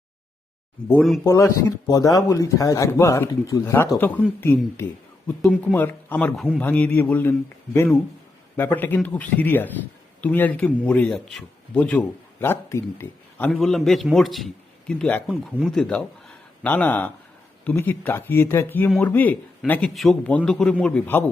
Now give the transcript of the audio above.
বনপলাশির পদাবলী ছায়াছবি একবার শুটিং চলছে। রাত তখন 3টে। উত্তম কুমার আমার ঘুম ভাঙিয়ে দিয়ে বললেন, বেনু, ব্যাপারটা কিন্তু খুব সিরিয়াস, তুমি আজকে মরে যাচ্ছ, বোঝো, রাত 3টে। আমি বললাম, বেশ মরছি, কিন্তু এখন ঘুমুতে দাও। না না, তুমি কি তাকিয়ে তাকিয়ে মরবে নাকি চোখ বন্ধ করে মরবে ভাবো।